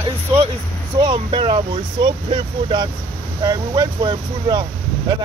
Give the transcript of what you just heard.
It's so unbearable. It's so painful that we went for a funeral and.